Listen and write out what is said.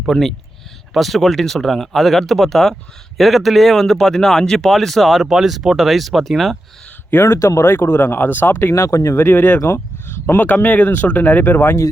Ponni first குவாலிட்டின்னு சொல்கிறாங்க. அதுக்கு அடுத்து பார்த்தா இருக்கிறதுலையே வந்து பார்த்திங்கன்னா 5 பாலிஷு 6 பாலிஷ் போட்ட ரைஸ் பார்த்திங்கன்னா 750 ரூபாய்க்கு கொடுக்குறாங்க. அதை சாப்பிட்டிங்கன்னா கொஞ்சம் வெறி வெறியாக இருக்கும். ரொம்ப கம்மியாக இருக்குதுன்னு சொல்லிட்டு நிறைய பேர் வாங்கி.